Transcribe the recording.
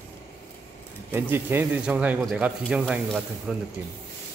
왠지 걔네들이 정상이고 내가 비정상인 것 같은 그런 느낌.